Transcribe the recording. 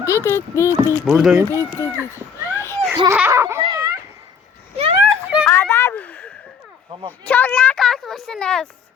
Buradayım. Adam Tamam. Çok like atmışsınız.